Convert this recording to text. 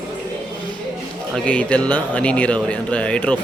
ಹಾಗೆ ಇದೆಲ್ಲ ಹನಿ ನೀರಾವರಿ, ಅಂದರೆ ಹೈಡ್ರೋ.